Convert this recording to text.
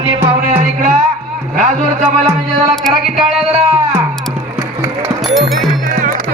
पाहुणे इकडं राजूरचा मला म्हणजे जरा करा की टाळ्या जरा.